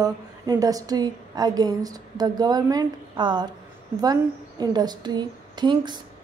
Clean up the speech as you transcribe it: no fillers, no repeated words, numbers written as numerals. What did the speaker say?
The industry against the government, or one industry thinks.